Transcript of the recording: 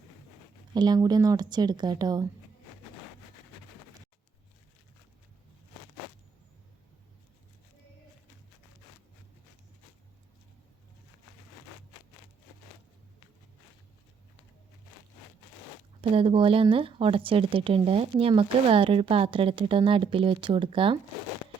എല്ലാം കൂടി ഒന്ന് ഉടച്ചെടുക്കുക കേട്ടോ. അപ്പോൾ അതുപോലെ ഒന്ന് ഉടച്ചെടുത്തിട്ടുണ്ട്. ഇനി നമുക്ക് വേറൊരു പാത്രം എടുത്തിട്ടൊന്ന് അടുപ്പിൽ വെച്ച് കൊടുക്കാം.